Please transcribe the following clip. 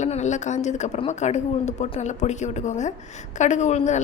நல்லா காஞ்சதுக்கப்புறமா கடுகு உளுந்து போட்டு நல்லா பொடிக்க விட்டுக்கோங்க. கடுகு உளுந்து.